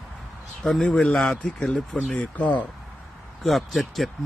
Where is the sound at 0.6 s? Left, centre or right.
Centre.